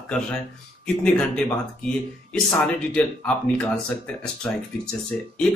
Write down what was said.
कर रहे हैं, कितने घंटे बाद किए, ये सारे डिटेल आप निकाल सकते हैं स्ट्राइक पिक्चर से। एक।